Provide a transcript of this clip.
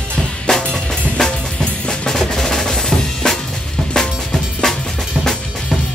(no speech)